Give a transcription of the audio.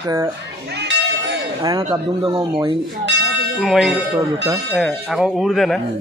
Ayangé Kabdung do ngo Moying. Moying. Luta. Ako ur dé na.